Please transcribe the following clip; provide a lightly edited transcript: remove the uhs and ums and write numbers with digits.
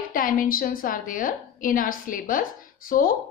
Dimensions are there in our syllabus. So